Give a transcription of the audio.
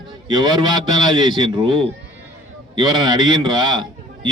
ఎవరు వాగ్దానాలు చేసిండ్రు? ఎవరైనా అడిగిండ్రా?